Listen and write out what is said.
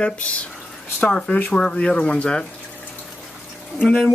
Starfish, wherever the other one's at. And then